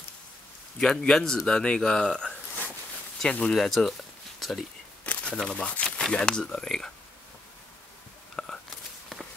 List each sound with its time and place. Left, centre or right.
0.7 s speech: centre
3.5 s speech: centre
5.0 s crumpling: centre
5.3 s speech: centre
8.4 s whispering: centre